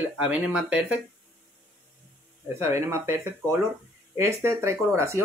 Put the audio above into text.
El Avene Matte Perfect. Es Avene Matte Perfect Color. Este trae coloración.